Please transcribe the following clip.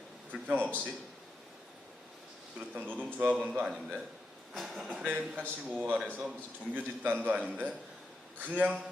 불평 없이, 그렇다면 노동조합원도 아닌데 크레인 85호 아래서 무슨 종교 집단도 아닌데 그냥.